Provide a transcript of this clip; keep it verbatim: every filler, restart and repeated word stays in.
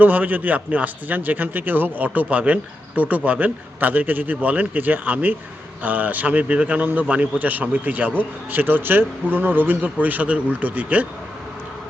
কোনোভাবে যদি আপনি আসতে চান, যেখান থেকে হোক অটো পাবেন, টোটো পাবেন, তাদেরকে যদি বলেন কি যে আমি স্বামী বিবেকানন্দ বাণী প্রচার সমিতি যাব, সেটা হচ্ছে পুরনো রবীন্দ্র পরিষদের উল্টো দিকে।